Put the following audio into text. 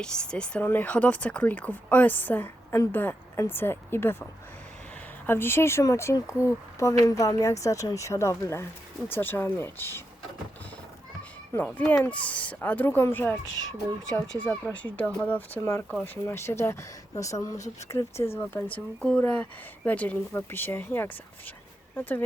Z tej strony hodowca królików OSC, NB, NC i BV. A w dzisiejszym odcinku powiem Wam, jak zacząć hodowlę i co trzeba mieć. No więc, a drugą rzecz, bym chciał Cię zaprosić do hodowcy Marko 18D. Zostaw mu subskrypcję z łapencją w górę, będzie link w opisie, jak zawsze. No to